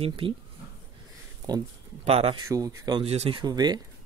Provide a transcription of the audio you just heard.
Limpinho. Quando parar a chuva, que ficar uns dias sem chover.